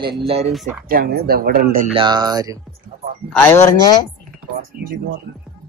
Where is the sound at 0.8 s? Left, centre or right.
Right; by 2.6 s centre.